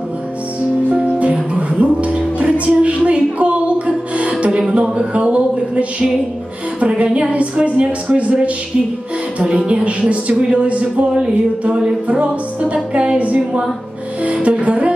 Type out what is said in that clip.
Глаз. Прямо внутрь протяжно и колко, то ли много холодных ночей прогоняли сквозняк сквозь зрачки, то ли нежность вылилась болью, то ли просто такая зима. Только.